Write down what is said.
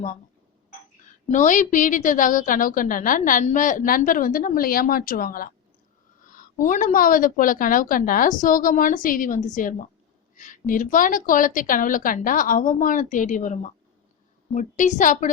நோய் பீடித்ததாக கனவு கண்டானா நண்பர் வந்து நம்மளை ஏமாற்றுவாங்களாம். ஊனமாவதை போல கனவு கண்டா சோகமான செய்தி வந்து சேருமா. நிர்வாண கோலத்தை கனவுல கண்டா அவமானம் தேடி வருமா. முட்டை சாப்பிடு.